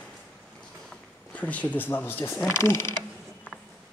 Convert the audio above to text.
Pretty sure this level's just empty.